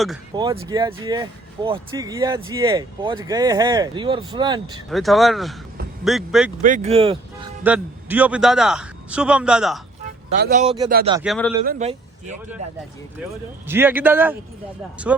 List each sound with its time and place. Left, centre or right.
0.3 s speech: centre
4.9 s a man's voice: centre
6.6 s speech: right
7.6 s a man's voice: centre
10.4 s a man's voice: right
11.1 s a man's voice: centre
11.6 s a man's voice: right
13.7 s a man's voice: centre